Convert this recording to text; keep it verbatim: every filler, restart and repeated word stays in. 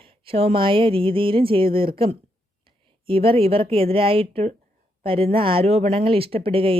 ക്ഷമമായ രീതിയിലും ചെയ്തു തീർക്കും. ഇവർ ഇവർക്ക് എതിരായിട്ട് വരുന്ന ആരോപണങ്ങൾ ഇഷ്ടപ്പെടുകയില്ല.